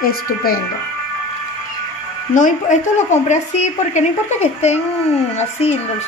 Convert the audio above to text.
Estupendo. No, esto lo compré así porque no importa que estén así,